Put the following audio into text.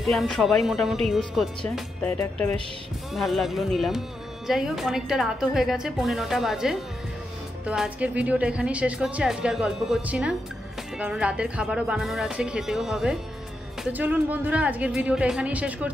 দেখলাম সবাই মোটামুটি ইউজ করছে, তাই এটা একটা বেশ ভালো লাগলো, নিলাম। যাই হোক, অনেকটা রাতও হয়ে গেছে, 8:45 বাজে। তো আজকের ভিডিওটা এখানেই শেষ করছি। আজকে আর গল্প করছি না, কারণ রাতের খাবারও বানানোর আছে, খেতেও হবে। তো চলুন বন্ধুরা, আজকের ভিডিওটা এখানেই শেষ করছি।